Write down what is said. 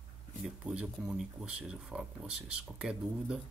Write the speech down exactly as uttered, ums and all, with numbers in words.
E depois eu comunico vocês, eu falo com vocês. Qualquer dúvida,